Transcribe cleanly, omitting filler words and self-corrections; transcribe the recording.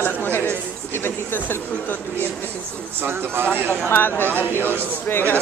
Las mujeres, y bendito es el fruto de tu vientre, Jesús. Santa María, Madre de Dios, ruega.